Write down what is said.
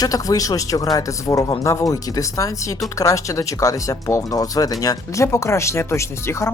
Що так вийшло, що граєте з ворогом на великій дистанції, тут краще дочекатися повного зведення. Для покращення точності.